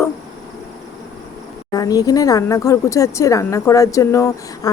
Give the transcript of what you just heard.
রানী এখানে রান্নাঘর গুছাচ্ছে রান্না করার জন্য।